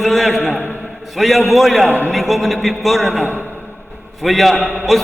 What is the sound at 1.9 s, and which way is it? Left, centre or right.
Speech, left.